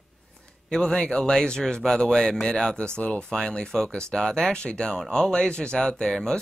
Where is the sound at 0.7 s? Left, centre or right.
Centre.